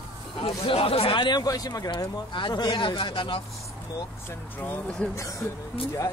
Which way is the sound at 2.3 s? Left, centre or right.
Left.